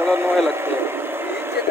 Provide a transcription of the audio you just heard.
नोहे लगते हैं।